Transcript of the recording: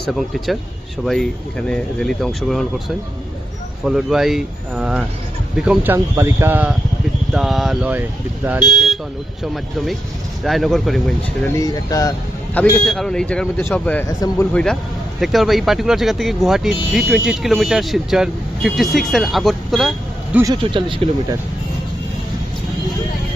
এবং টিচার সবাই এখানে র্যালিতে অংশগ্রহণ করছেন। ফলোড বাই বিক্রমচাঁদ বালিকা বিদ্যালয় বিদ্যানিকেতন উচ্চ মাধ্যমিক, রায়নগর, করিমগঞ্জ। র্যালি একটা থামি গেছে, কারণ এই জায়গার মধ্যে সব অ্যাসেম্বল হইরা দেখতে পারবো। এই পার্টিকুলার জায়গা থেকে Guwahati 328 kilometre, Silchar 56 and Agartala 244 kilometre.